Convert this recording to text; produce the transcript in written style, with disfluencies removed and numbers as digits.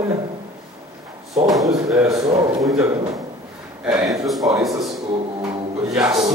Só os dois, só o Corinthians ganhou. É, entre os paulistas, o Corinthians.